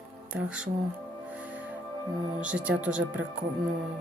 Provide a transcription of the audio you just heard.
Так що життя теж ну,